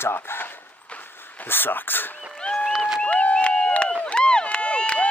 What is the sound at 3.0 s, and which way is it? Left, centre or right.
Crowd, centre.